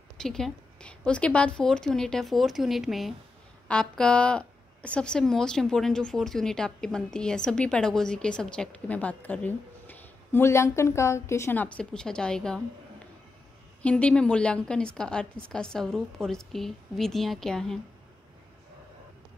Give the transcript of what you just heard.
ठीक है। उसके बाद फोर्थ यूनिट है। फोर्थ यूनिट में आपका सबसे मोस्ट इम्पोर्टेंट जो फोर्थ यूनिट आपकी बनती है, सभी पेडागोजी के सब्जेक्ट की मैं बात कर रही हूँ, मूल्यांकन का क्वेश्चन आपसे पूछा जाएगा। हिंदी में मूल्यांकन, इसका अर्थ, इसका स्वरूप और इसकी विधियाँ क्या हैं।